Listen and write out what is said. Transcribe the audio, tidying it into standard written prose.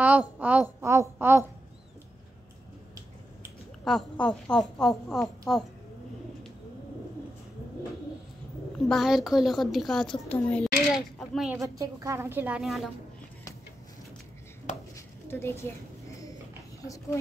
आओ आओ आओ आओ आओ आओ आओ आओ आओ आओ। बाहर खोले को दिखा सकता हूँ मैं। अब मैं ये बच्चे को खाना खिलाने वाला हूँ। तो देखिए इसको।